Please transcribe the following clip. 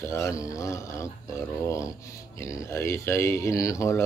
ما أكفره. من أي شيء.